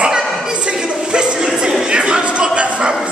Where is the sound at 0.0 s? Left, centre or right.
Centre.